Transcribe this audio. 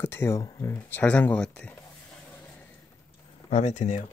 깨끗해요. 잘 산 것 같아. 마음에 드네요.